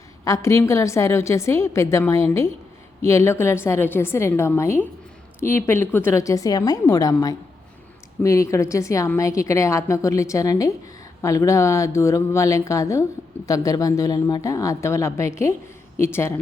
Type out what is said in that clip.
ఆ cream colour sari వచ్చేసి పెద్ద అమ్మాయి అండి. ఈ ఎల్లో కలర్ శారీ వచ్చేసి రెండో అమ్మాయి. ఈ పెళ్లి కూతురు వచ్చేసి అమ్మాయి మూడో అమ్మాయి. మీరు ఇక్కడ వచ్చేసి ఆ అమ్మాయికి ఇక్కడే ఆత్మకూరులు ఇచ్చారండి. వాళ్ళు కూడా దూరం వాళ్ళేం కాదు, దగ్గర బంధువులు అనమాట. ఆ అత్త వాళ్ళ అబ్బాయికి ఇచ్చారనమాట.